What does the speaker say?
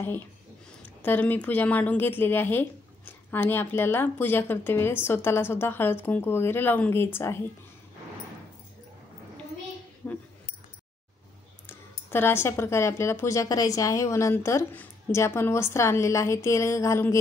आहे. तर मी पूजा मांडून घेतलेली आहे आणि आपल्याला पूजा करते वेळेस स्वतःला सुद्धा हळद कुंकू वगैरे लावून घ्यायचं आहे. तर अशा प्रकारे आपल्याला पूजा करायची आहे व नंतर जे आपण वस्त्र आणलेलं आहे ते घालून.